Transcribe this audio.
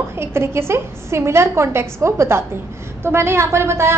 एक तरीके से सिमिलर कॉन्टेक्स्ट को बताते हैं। तो मैंने यहाँ पर बताया।